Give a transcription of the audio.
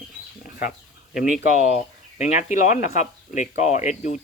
นะครับเล่มนี้ก็เป็นงานตีร้อนนะครับ เหล็กก็ SU